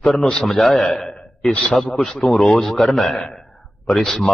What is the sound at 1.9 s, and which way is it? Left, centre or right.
A man's voice, centre.